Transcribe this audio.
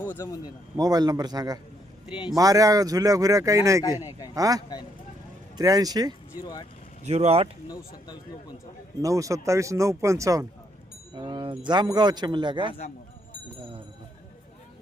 हो, जमून देणार. मोबाईल नंबर सांगा. 83. माऱ्या झुल्या घुऱ्या काही नाही की? नाही, काय. हा. काय नाही. 83. 08. 08. 927 955. 927 955. जामगावचे म्हणल्या का? जामगाव. बरं.